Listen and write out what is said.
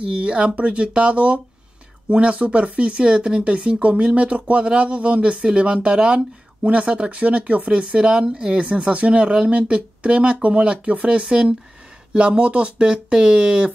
Y han proyectado una superficie de 35.000 metros cuadrados donde se levantarán unas atracciones que ofrecerán sensaciones realmente extremas como las que ofrecen las motos de este